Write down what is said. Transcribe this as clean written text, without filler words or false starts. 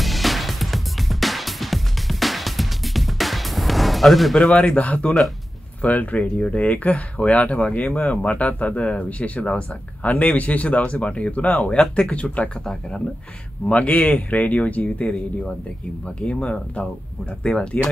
අද පෙබරවාරි 13 World Radio Day එක ඔයාට වගේම මටත් අද විශේෂ දවසක්. අන්න ඒ විශේෂ දවසේ මට හිතුණා ඔයත් එක්ක චුට්ටක් කතා කරන්න. මගේ රේඩියෝ ජීවිතේ රේඩියෝ අත්දැකීම් වගේම තව ගොඩක් දේවල් තියෙනවා.